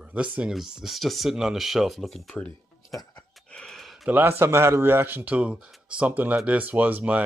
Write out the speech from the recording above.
This thing is, it's just sitting on the shelf looking pretty. The last time I had a reaction to something like this was my